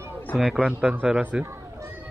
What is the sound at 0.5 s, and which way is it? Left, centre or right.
Speech, centre.